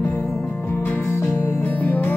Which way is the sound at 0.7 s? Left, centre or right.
Left.